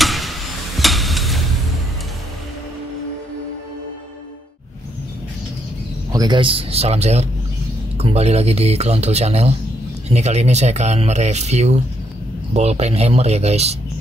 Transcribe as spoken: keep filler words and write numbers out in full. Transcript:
Oke guys, salam sehat. Kembali lagi di Klontul Channel. Ini kali ini saya akan mereview ballpen hammer ya guys.